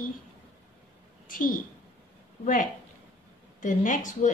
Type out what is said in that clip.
T, wet. The next word.